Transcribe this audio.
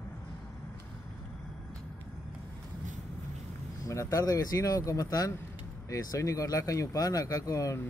Buenas tardes, vecinos, ¿cómo están? Soy Nicolás Cañupán, acá con